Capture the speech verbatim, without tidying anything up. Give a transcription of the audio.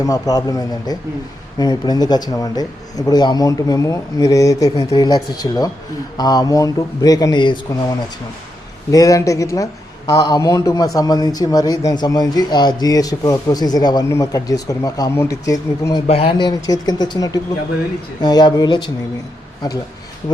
మా ప్రాబ్లం ఏంటంటే, మేము ఇప్పుడు ఎందుకు వచ్చినామంటే, ఇప్పుడు అమౌంట్ మేము మీరు ఏదైతే త్రీ ల్యాక్స్ ఇచ్చిల్లో ఆ అమౌంట్ బ్రేక్ అన్న చేసుకుందామని వచ్చినాం. లేదంటే గిట్లా ఆ అమౌంట్ మాకు సంబంధించి మరి దానికి సంబంధించి ఆ జిఎస్టీ ప్రొసీజర్ అవన్నీ మాకు కట్ చేసుకొని మాకు అమౌంట్ ఇచ్చే, ఇప్పుడు బై హ్యాండ్ అయినా చేతికి ఎంత వచ్చినట్టు ఇప్పుడు? యాభై వేలు ఇచ్చారు. ఆ, యాభై వేలు వచ్చినాయి ఇవి. అట్లా ఇప్పుడు.